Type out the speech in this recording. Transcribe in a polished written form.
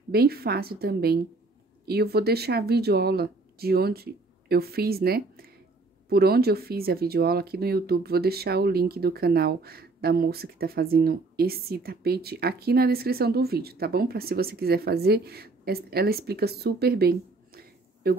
Bem fácil também. E eu vou deixar a videoaula de onde eu fiz, né? Por onde eu fiz a videoaula aqui no YouTube. Vou deixar o link do canal da moça que tá fazendo esse tapete aqui na descrição do vídeo, tá bom? Pra se você quiser fazer, ela explica super bem. Eu